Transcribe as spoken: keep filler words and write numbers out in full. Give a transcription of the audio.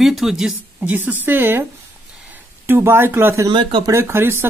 With जिस जिससे to buy cloth, मैं कपड़े खरीद।